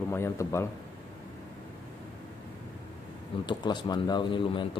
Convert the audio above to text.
Lumayan tebal. Untuk kelas mandau ini lumayan tebal.